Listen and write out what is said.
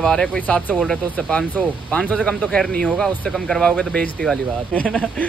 रहे, कोई 700 बोल रहे तो उससे 500, 500 से कम तो खैर नहीं होगा, उससे कम करवाओगे तो बेइज्जती वाली बात है ना।